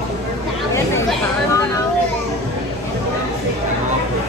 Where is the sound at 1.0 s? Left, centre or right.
Centre.